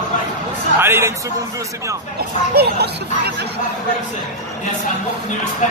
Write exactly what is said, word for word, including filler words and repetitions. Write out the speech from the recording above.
Allez, il a une seconde deux, c'est bien.